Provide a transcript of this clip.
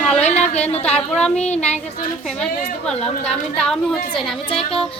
ভালোই লাগে, কিন্তু তারপর আমি নায়িকার জন্য ফেমাস বুঝতে পারলাম, আমি তাও আমি হতে চাই না। আমি চাই একটা।